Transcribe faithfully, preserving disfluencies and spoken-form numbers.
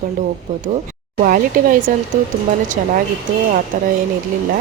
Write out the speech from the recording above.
ಹೋಗ್ಬೋದು. Quality wise ಅಂತೂ ತುಂಬಾ ಚೆನ್ನಾಗಿತ್ತು, ಆ ಥರ ಏನಿರಲಿಲ್ಲ.